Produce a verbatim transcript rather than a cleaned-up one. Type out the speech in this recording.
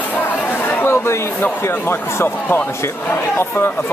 Will the Nokia-Microsoft partnership offer a